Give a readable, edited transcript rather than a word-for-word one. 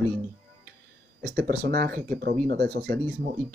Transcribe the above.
Este personaje que provino del socialismo y